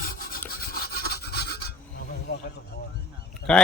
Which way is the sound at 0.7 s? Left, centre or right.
Left.